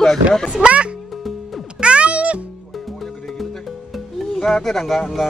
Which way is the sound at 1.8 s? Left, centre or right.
Right.